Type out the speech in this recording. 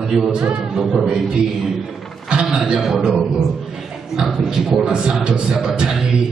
Unajua watu mliokuwa VIP hana jambo dogo, na kukikuona Santos hapa Tanili.